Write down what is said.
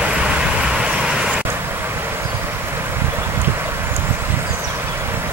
(no speech)